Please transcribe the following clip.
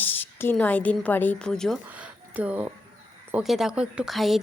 কি 9 দিন পরেই পুজো। তো ওকে দেখো একটু খাইয়ে।